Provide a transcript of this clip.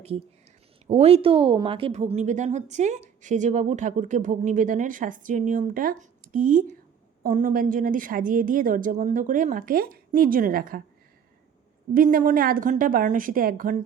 কি? ওই তো মাকে ভোগ নিবেদন হচ্ছে। সেজবাবু ঠাকুরকে ভোগ নিবেদনের শাস্ত্রীয় নিয়মটা কি? অন্ন ব্যঞ্জনাদি সাজিয়ে দিয়ে দরজা বন্ধ করে মাকে নির্জনে রাখা। বৃন্দাবনে আধ ঘন্টা, বারাণসীতে 1 ঘন্টা।